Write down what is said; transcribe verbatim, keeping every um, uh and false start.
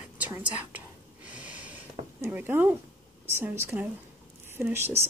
turns out. There we go. So I'm just gonna finish this.